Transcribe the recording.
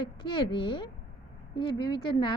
কে রে? এই বেবিটার নাম।